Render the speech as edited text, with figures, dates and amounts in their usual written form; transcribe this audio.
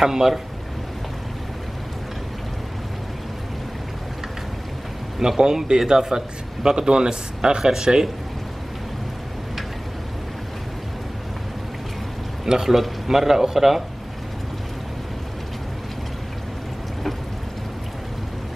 حمر. نقوم بإضافة بقدونس آخر شيء. نخلط مرة أخرى.